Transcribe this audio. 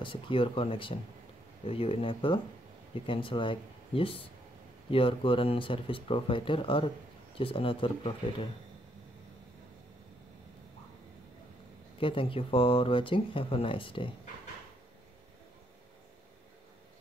Secure connection. If you enable, you can select use your current service provider or choose another provider. Okay, thank you for watching. Have a nice day.